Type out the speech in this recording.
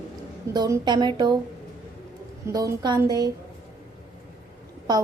2 tomato, 2 कांदे, पाव.